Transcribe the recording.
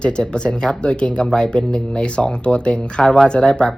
0.77%ครับ โดยเก็งกำไรเป็น 1 ใน 2 ตัวเต็ง คาดว่าจะได้ปรับ